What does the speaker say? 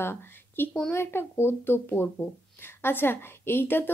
কি কোনো একটা গদ্য পড়বো। আচ্ছা, এইটা তো।